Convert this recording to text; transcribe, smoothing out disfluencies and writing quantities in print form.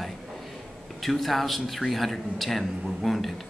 2,310 were wounded.